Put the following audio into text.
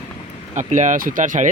आपल्या सुतार शाळेत.